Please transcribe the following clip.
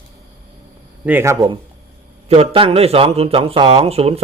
นี่ครับผม จดตั้งด้วย 2022 0